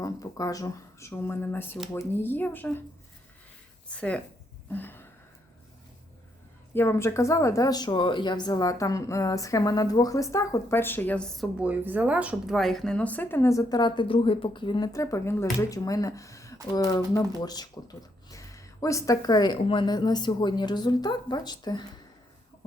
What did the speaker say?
Вам покажу, що у мене на сьогодні є вже. Це я вам вже казала, да, що я взяла там схема на двох листах. От перший я з собою взяла, щоб два їх не носити, не затирати, другий, поки він не треба, він лежить у мене в наборчику тут. Ось такий у мене на сьогодні результат, бачите?